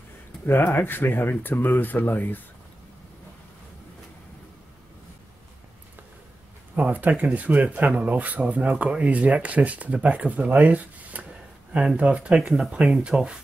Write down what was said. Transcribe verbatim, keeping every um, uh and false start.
without actually having to move the lathe. I've taken this rear panel off, so I've now got easy access to the back of the lathe, and I've taken the paint off.